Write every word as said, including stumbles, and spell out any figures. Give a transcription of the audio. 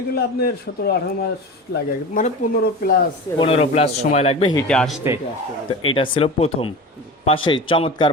এগুলো আপনার সতেরো আঠারো মাস লাগে, মানে পনেরো প্লাস। পনেরো প্লাস সময় লাগবে হিটে আসতে। তো এটা ছিল প্রথম। পাশেই চমৎকার।